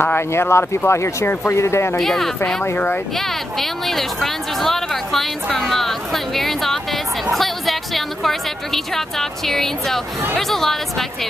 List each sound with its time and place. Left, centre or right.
0.0 s speech: left
2.0 s speech: centre